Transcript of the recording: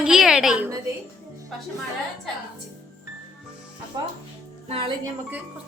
എടയും. വന്നത്. പക്ഷെ മഴ ചതിച്ച്. അപ്പൊ നാളെ ഇനി നമുക്ക്.